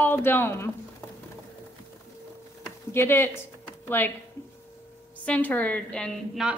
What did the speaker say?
Dome. Get it like centered and not